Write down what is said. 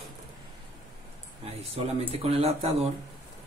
Ahí solamente con el adaptador.